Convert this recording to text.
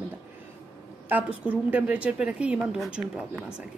आप उसको room temperature पे रखें, यमन दोन छुन प्रॉब्लम आसान।